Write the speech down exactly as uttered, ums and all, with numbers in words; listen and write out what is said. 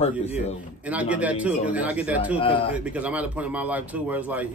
Purpose. Yeah, yeah. And I Of, you know what I mean? get that too. And I get So that's just like, that too, uh, because, because I'm at a point in my life too where it's like,